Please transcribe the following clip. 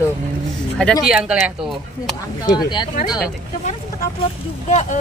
Hati-hati Uncle ya tuh. Hati-hati. Kemarin sempat upload juga.